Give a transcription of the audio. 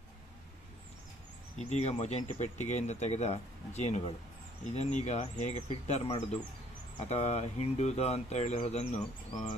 ಇದೀಗ ಮೊಜೆಂಟಿ ಪೆಟ್ಟಿಗೆಯಿಂದ ತೆಗೆದ ಜೇನುಗಳು. ಇದನ್ನೀಗ ಹೇಗೆ ಫಿಲ್ಟರ್ ಮಾಡೋದು ಅಥವಾ ಹಿಂಡುವುದು ಅಂತ ಹೇಳಿರೋದನ್ನು.